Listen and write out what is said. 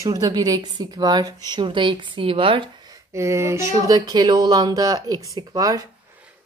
Şurada bir eksik var. Şurada eksiği var. Şurada Keloğlan'da eksik var.